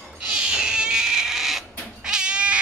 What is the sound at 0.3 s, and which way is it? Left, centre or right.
Cat, centre.